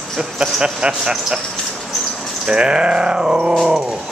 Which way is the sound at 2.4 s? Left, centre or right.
Centre.